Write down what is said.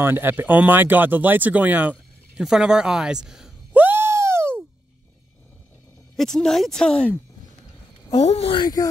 Epic. Oh my God, the lights are going out in front of our eyes. Woo! It's nighttime. Oh my God.